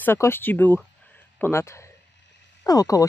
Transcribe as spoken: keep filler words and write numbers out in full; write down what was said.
Wysokości był ponad no, około.